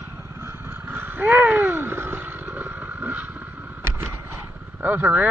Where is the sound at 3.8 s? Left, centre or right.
Right.